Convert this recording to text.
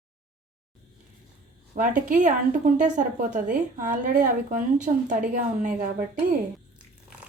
వాటికి అంటుకుంటే సరిపోతుంది. ఆల్రెడీ అవి కొంచెం తడిగా ఉన్నాయి కాబట్టి.